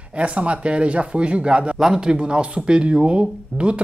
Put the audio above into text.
Essa matéria já foi julgada lá no Tribunal Superior do